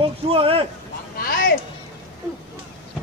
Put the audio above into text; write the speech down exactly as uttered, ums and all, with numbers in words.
Sure, eh?